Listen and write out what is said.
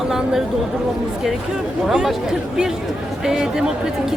Alanları doldurmamız gerekiyor. Bugün 41 demokratik.